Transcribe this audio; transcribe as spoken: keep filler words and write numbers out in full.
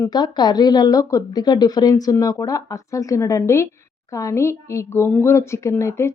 ఇంకా కర్రీలలో కొద్దిగా డిఫరెన్స్ ఉన్నా కూడా అస్సలు తినడండి. కానీ ఈ గోంగూర చికెన్ అయితే.